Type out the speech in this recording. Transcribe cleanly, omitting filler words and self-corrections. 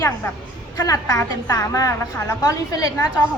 อย่างแบบถนัดตาเต็มตามากนะคะ แล้วก็refresh หน้าจอของ